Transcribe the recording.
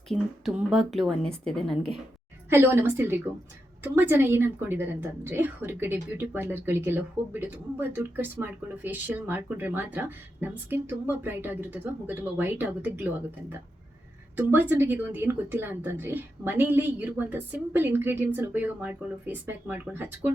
Skin ತುಂಬ glow ಅನ್ನಿಸ್ತಿದೆ ನನಗೆ. ಹಲೋ, ನಮಸ್ತೆ ಎಲ್ರಿಗೂ. ತುಂಬ ಜನ ಏನು ಅಂದ್ಕೊಂಡಿದ್ದಾರೆ ಅಂತಂದರೆ, ಹೊರಗಡೆ ಬ್ಯೂಟಿ ಪಾರ್ಲರ್ಗಳಿಗೆಲ್ಲ ಹೋಗ್ಬಿಟ್ಟು ತುಂಬ ದುಡ್ಡು ಖರ್ಚು ಮಾಡಿಕೊಂಡು ಫೇಶಿಯಲ್ ಮಾಡಿಕೊಂಡ್ರೆ ಮಾತ್ರ ನಮ್ಮ ಸ್ಕಿನ್ ತುಂಬ ಬ್ರೈಟ್ ಆಗಿರುತ್ತೆ ಅಥವಾ ಮುಖ ತುಂಬ ವೈಟ್ ಆಗುತ್ತೆ, ಗ್ಲೋ ಆಗುತ್ತೆ ಅಂತ. ತುಂಬ ಜನರಿಗೆ ಇದು ಒಂದು ಏನು ಗೊತ್ತಿಲ್ಲ ಅಂತಂದರೆ, ಮನೆಯಲ್ಲೇ ಇರುವಂಥ ಸಿಂಪಲ್ ಇಂಗ್ರೀಡಿಯೆಂಟ್ಸನ್ನು ಉಪಯೋಗ ಮಾಡಿಕೊಂಡು ಫೇಸ್ ಪ್ಯಾಕ್ ಮಾಡ್ಕೊಂಡು ಹಚ್ಕೊಂಡು.